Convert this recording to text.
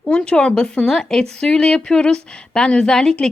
Un çorbasını et suyuyla yapıyoruz. Ben özellikle